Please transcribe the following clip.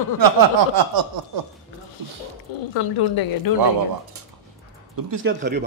हम ढूंढेंगे, ढूंढेंगे। वाह वाह वाह। तुम किसके हाथ खा रही हो?